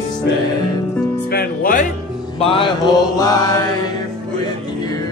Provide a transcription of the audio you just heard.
Spend what? My whole life with you.